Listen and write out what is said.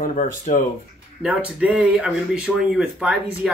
Front of our stove. Now today I'm going to be showing you with 5 easy